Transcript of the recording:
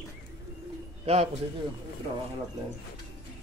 Ya, positivo. Trabajo la plena.